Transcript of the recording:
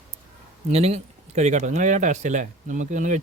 ഇങ്ങനെ കഴിക്കാട്ടോ. ഇങ്ങനെ ടേസ്റ്റ് അല്ലേ നമുക്ക് ഇങ്ങനെ.